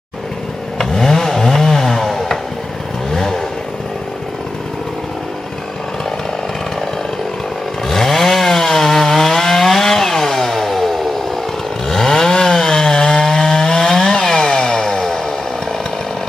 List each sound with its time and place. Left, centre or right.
0.7 s chainsaw: centre
3.1 s vehicle: centre
7.9 s chainsaw: centre